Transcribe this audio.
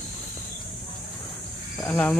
Pak lama.